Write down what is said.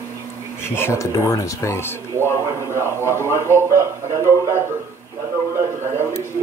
She shut the door in his face. Boy, I went in the house. Boy, I talk about, I got no electric. I got no electric. I got leaks.